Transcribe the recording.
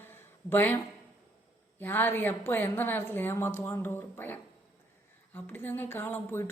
பயம், யார் எப்போ எந்த நேரத்தில் ஏமாற்றுவான்ற ஒரு பயம். அப்படி தாங்க காலம் போயிட்டு.